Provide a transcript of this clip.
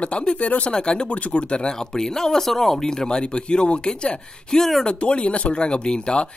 தம்பி ஃபெரோஸை நான் கண்டுபிடிச்சு கொடுத்துட்றேன், அப்படி என்ன அவசரம் அப்படின்ற மாதிரி இப்போ ஹீரோவும் கெஞ்ச ஹீரோட தோழி என்ன சொல்றாங்க அப்படின்ட்டா,